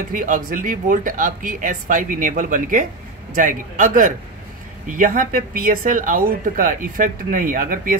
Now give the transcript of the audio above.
3 auxiliary volt आपकी S5 enable बन के जाएगी। अगर यहाँ पे PSL out का इफेक्ट नहीं, अगर